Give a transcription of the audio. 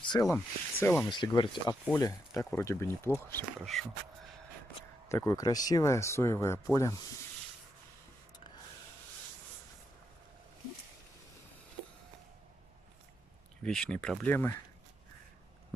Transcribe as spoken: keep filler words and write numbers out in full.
В целом, в целом, если говорить о поле, так вроде бы неплохо, все хорошо. Такое красивое соевое поле. Вечные проблемы.